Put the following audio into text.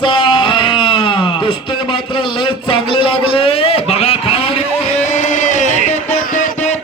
कुस्ती मात्र लय चांगले लागले. बघा खाली.